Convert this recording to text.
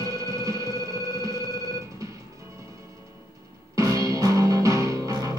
(no speech)